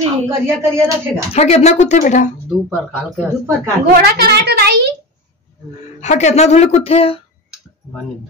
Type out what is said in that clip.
करिया करिया रखेगा। हाँ, कितना कुत्ते बेटा? दो प्रकार के। दो प्रकार। घोड़ा कराए तो दाई। हाँ, कितना धुले कुत्ते है? बने।